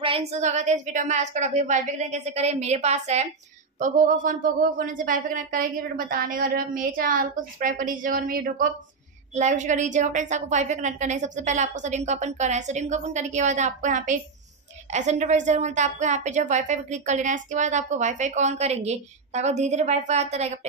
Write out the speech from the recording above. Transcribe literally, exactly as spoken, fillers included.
Friends, तो स्वागत है इस वीडियो में। आज का topic wifi connect कैसे करें। मेरे पास है पोको का फोन, पोको का फोन से वाईफाई कनेक्ट करेंगे फिर बताने का। और मेरे चैनल को सब्सक्राइब कर लीजिएगा और मेरे वीडियो को लाइक कर लीजिएगा। फ्रेंड्स, आपको वाईफाई कनेक्ट करना है। सबसे पहले आपको सेटिंग को ओपन करना है। सेटिंग को ओपन करने के बाद आपको यहाँ पे ऐसा इंटरफेस देखने मिलता है। आपको यहाँ पे जब वाईफाई पर क्लिक कर लेना है। इसके बाद आपको वाईफाई को ऑन करेंगे तो आपको धीरे धीरे वाईफाई आता रहेगा।